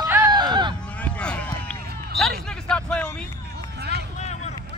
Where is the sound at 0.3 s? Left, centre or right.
Centre.